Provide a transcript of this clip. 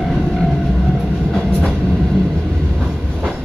(no speech)